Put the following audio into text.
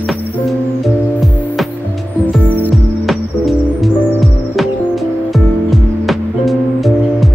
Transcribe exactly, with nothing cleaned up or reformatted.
(no speech)